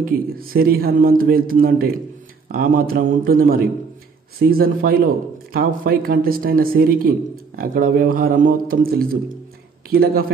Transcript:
సిరి హనుమంత్ వెళ్తుందంటే ఆ మాత్రం ఉంటుంది మరి. సీజన్ 5లో టాప్ 5 కంటెస్ట్ అయిన సిరికి అక్కడ వ్యవహారం మొత్తం తెలుసు. కీలక.